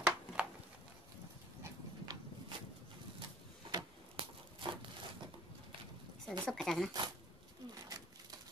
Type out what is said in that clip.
So, etu sob kacha ase na?